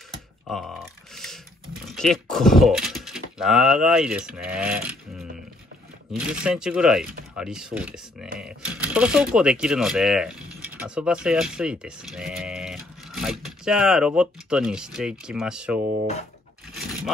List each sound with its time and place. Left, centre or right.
0.5 s speech: centre